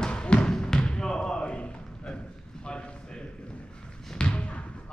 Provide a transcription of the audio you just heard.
5、4、5、6。